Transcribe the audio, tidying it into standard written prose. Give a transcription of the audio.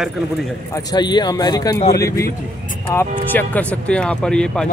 American bully है। अच्छा, ये अमेरिकन बुली भी आप चेक कर सकते हैं यहाँ पर। ये।